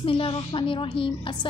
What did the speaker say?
Bismillahirrahmanirrahim.